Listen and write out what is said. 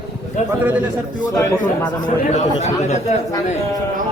पत्र दिले sir, PO. माझा मोबाईल.